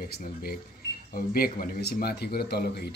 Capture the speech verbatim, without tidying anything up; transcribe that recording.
कन्भेक्सनल bake. अब bake भनेपछि माथिको र तलको हिट।